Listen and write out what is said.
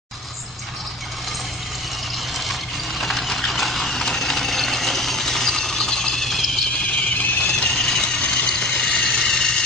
(no speech)